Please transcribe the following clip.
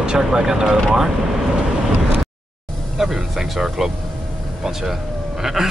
Check back in there tomorrow. Everyone thinks our club bunch of.